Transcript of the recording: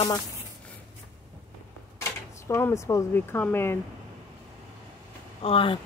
Storm is supposed to be coming on